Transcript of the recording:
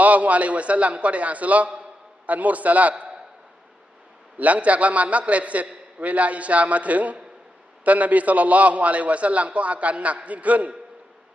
ลอฮุอะลัยฮิวะซัลลัมก็ได้อ่านสุเราะห์อัลมุรสลาต หลังจากละหมาดมักริบเสร็จเวลาอิชามาถึง ท่านนบีศ็อลลัลลอฮุอะลัยฮิวะซัลลัมก็อาการหนักยิ่งขึ้น